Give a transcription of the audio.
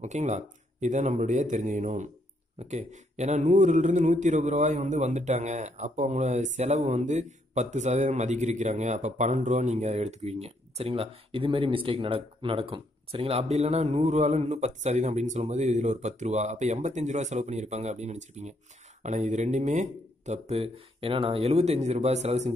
ஓகேங்களா? இதை நம்மளுடைய தெரிஞ்சுக்கணும். ஓகே, ஏன்னா 100லிருந்து 120 ரூபாய் வந்து வந்துட்டாங்க, அப்போ அவங்களோட செலவு வந்து 10% அதிகரிக்கிறாங்க, அப்போ 12 ரூபா நீங்கள் எடுத்துக்குவீங்க. சரிங்களா? இதுமாரி மிஸ்டேக் நடக்கும். சரிங்களா? அப்படி இல்லைன்னா 100 ரூபால இன்னும் 10% அப்படின்னு சொல்லும்போது இதில் ஒரு 10 ரூபா, அப்போ 85 ரூபா செலவு பண்ணியிருப்பாங்க அப்படின்னு நினச்சிருப்பீங்க. ஆனால் இது ரெண்டுமே தப்பு. ஏன்னா நான் 75 ரூபாய் செலவு செஞ்சு.